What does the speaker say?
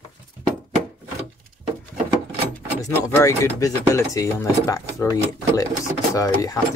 There's not very good visibility on those back three clips, so you have to